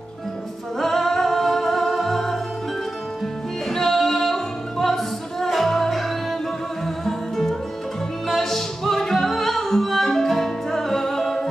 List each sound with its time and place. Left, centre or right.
0.7 s music: centre
3.6 s music: centre